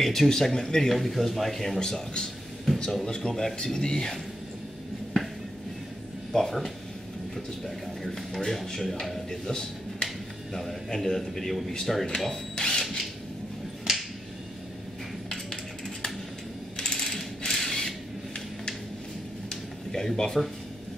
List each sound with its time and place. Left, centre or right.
0.0 s speech: centre
0.8 s speech: centre
1.8 s speech: centre
6.3 s speech: centre
8.1 s speech: centre
8.5 s speech: centre
9.3 s speech: centre
10.5 s a man's voice: centre
12.5 s drill: centre
13.9 s finger snapping: centre
15.2 s a sound: centre
16.7 s coin: centre
17.5 s mechanisms: centre
19.5 s a sound: centre